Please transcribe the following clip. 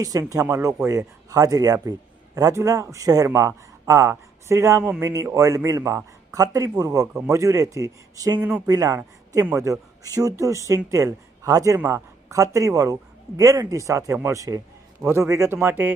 સંખ્યામાં લોકોએ હાજરી આપી. રાજુલા શહેરમાં આ શ્રીરામ મિની ઓઇલ મિલમાં ખાતરીપૂર્વક મજૂરેથી શીંગનું પિલાણ તેમજ શુદ્ધ શીંગતેલ હાજરમાં ખાતરીવાળું ગેરંટી સાથે મળશે. વધુ વિગત માટે.